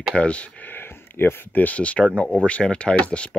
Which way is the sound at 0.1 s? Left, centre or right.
Left.